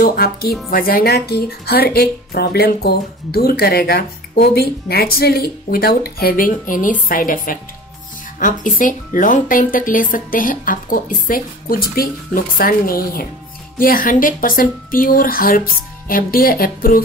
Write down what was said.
जो आपकी वजाइना की हर एक प्रॉब्लम को दूर करेगा, वो भी naturally without having any side effect. आप इसे लॉन्ग टाइम तक ले सकते हैं, आपको इससे कुछ भी नुकसान नहीं है। यह 100% pure herbs, FDA approve.